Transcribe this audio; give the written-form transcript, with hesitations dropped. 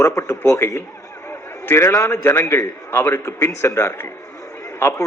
புறப்பட்டு போகையில் திரளான ஜனங்கள் அவருக்கு பின் சென்றார்கள்.